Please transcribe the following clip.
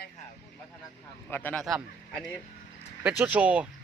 ค่ะวัฒนธรรม วัฒนธรรม อันนี้ เป็นชุดโชว์